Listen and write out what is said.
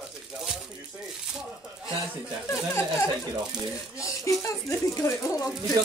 That's it, Jacqueline. Don't let her take it off you. She has nearly got it all off.